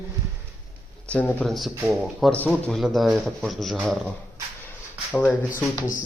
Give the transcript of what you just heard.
Це не принципово. Кварцвуд виглядає також дуже гарно. Але відсутність